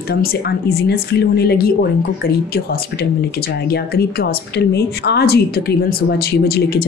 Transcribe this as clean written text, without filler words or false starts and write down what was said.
एकदम से uneasiness feel होने लगी और इनको करीब के हॉस्पिटल में लेके जाया गया। करीब के हॉस्पिटल में आज ही तकरीबन सुबह 6 बजे लेके।